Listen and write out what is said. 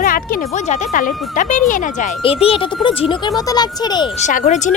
আটকে নেবো যাতে তালের পুরটা বেরিয়ে না যায়। এদি এটা তো পুরো ঝিনুকের মতো লাগছে রে। সাগরের ঝিনুক।